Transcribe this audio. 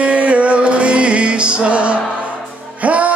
Lisa.